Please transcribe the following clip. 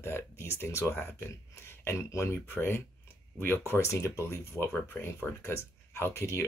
that these things will happen. And when we pray, we of course need to believe what we're praying for, because how could you